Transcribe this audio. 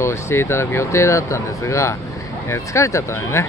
をしていただく予定だったんですが、疲れちゃったんでね。